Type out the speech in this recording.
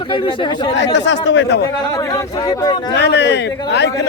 काय तसं असतं वय तेव्हा? नाही नाही, ऐक.